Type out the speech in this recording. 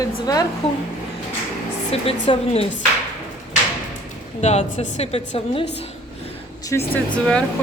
Зверху сипеться вниз. Да, це сипеться вниз, чистять зверху.